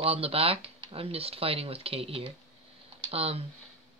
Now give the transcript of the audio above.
On the back. I'm just fighting with Kate here.